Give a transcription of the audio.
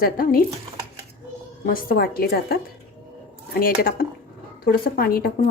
जातं आणि मस्त वाटले जातात. आणि याच्यात आपण थोडंसं पाणी टाकून.